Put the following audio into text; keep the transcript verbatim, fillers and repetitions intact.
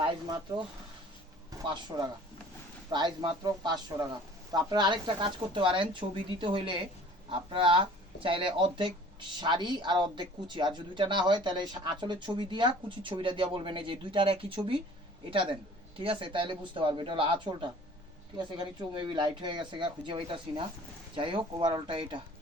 Price মাত্র পাঁচশো টাকা, প্রাইস মাত্র পাঁচশো টাকা। তো আপনারা আরেকটা কাজ করতে পারেন, ছবি দিতে হইলে আপনারা চাইলে অর্ধেক শাড়ি আর অর্ধেক কুচি, আর যদি দুইটা না হয় তাহলে আঁচলের ছবি দিয়া কুচির ছবিটা দিয়া বলবেন এই যে দুইটার একই ছবি এটা দেন, ঠিক আছে? তাহলে বুঝতে পারবে। এটা হলো আঁচলটা, ঠিক আছে? এখানে একটু মেবি লাইট হয়ে গেছে গা, খুঁজে পাইতাছি না। যাই হোক, ওভারঅলটা এটা।